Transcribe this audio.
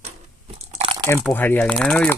Empujaría al enano, yo.